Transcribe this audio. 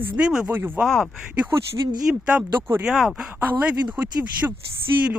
З ними воював, і хоч він їм там докоряв, але він хотів, щоб всі